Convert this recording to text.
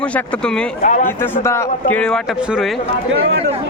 बघू शकता तुम्ही, इथं सुद्धा केळी वाटप सुरू आहे.